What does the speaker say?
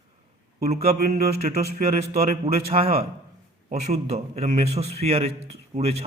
উল্কাপিণ্ড স্ট্রেটোস্ফিয়ারের স্তরে পুড়ে ছাই হয়, অশুদ্ধ, এটা মেসোস্ফিয়ারে পুড়ে ছাই।